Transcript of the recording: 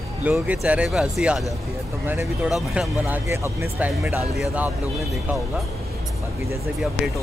लोगों के चेहरे पे हंसी आ जाती है। तो मैंने भी थोड़ा बना के अपने स्टाइल में डाल दिया था, आप लोगों ने देखा होगा। बाकी जैसे भी अपडेट हो।